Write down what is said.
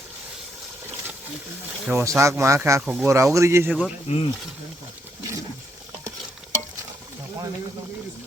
જો શાકમાં આખે આખો ગોર ઓગળી જશે ગોર.